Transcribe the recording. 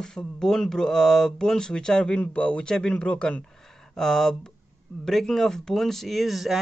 Bones which have been broken. Breaking of bones is.